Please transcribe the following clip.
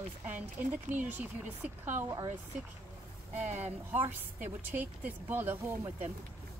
And in the community, if you had a sick cow or a sick horse, they would take this bulla home with them.